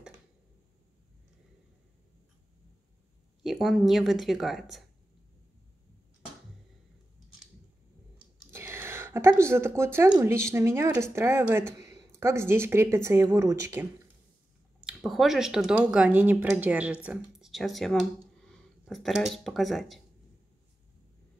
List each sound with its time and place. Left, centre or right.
3.4 s speech: centre
8.5 s speech: centre